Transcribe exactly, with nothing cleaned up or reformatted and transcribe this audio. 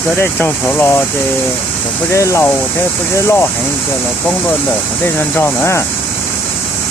Cho đây trâu số lò thì不是老，这不是老很，这老工作的，这人装的。